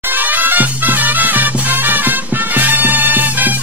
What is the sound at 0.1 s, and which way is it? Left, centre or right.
Music, right.